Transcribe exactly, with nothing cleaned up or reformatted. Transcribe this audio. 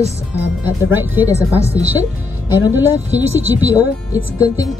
Um, at the right here, there's a bus station, and on the left, can you see G P O? It's Genting.